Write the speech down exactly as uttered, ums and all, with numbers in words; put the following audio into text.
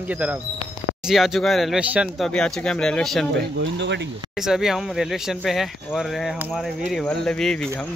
की तरफ। इसी आ चुका है रेलवे स्टेशन, तो अभी आ चुके हैं हम रेलवे स्टेशन पे। अभी हम रेलवे स्टेशन पे हैं और हमारे वीर वल्लभी भी हम।